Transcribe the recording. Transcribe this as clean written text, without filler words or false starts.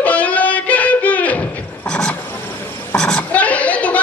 पहिले काय तू? अरे पहिले तुका.